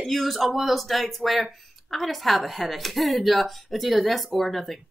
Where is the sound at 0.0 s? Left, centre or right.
Centre.